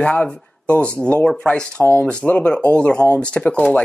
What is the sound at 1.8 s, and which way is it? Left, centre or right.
Speech, left.